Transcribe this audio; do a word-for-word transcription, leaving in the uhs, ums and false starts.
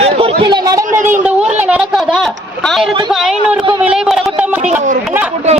குறிச்சியில நடந்தது இந்த ஊர்ல நடக்காதா? ஆயிரத்துக்கும் ஐநூறுக்கும் விலை போற கூட்டம். அண்ணா.